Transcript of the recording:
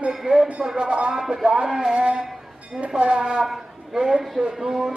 के गेट पर जब आप जा रहे हैं, कृपया गेट से दूर।